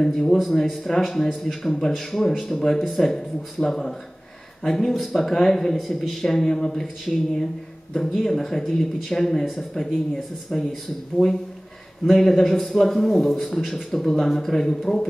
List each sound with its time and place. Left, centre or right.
0.0 s a man's voice: centre; by 11.3 s left
12.1 s speech: centre